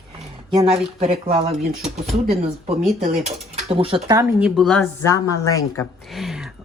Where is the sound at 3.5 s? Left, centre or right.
Right.